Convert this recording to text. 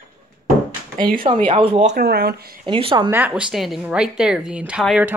And you saw me, I was walking around, and you saw Matt was standing right there the entire time.